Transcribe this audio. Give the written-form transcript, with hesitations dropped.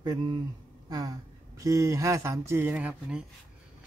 เป็นP53G นะครับตัวนี้